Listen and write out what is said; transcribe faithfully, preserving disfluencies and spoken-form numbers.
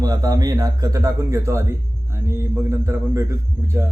मग आता आम्ही ना खतं टाकून घेतो आधी आणि मग नंतर आपण भेटूच पुढच्या.